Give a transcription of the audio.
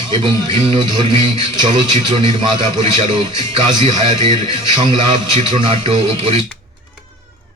এবং ভিন্ন ধর্মী চলচ্চিত্র নির্মাতা পরিচালক কাজী হায়াতের সংলাপ, চিত্রনাট্য ও।